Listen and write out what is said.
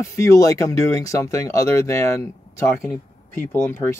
Feel like I'm doing something other than talking to people in person.